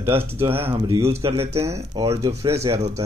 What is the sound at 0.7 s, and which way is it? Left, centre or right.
Speech, right.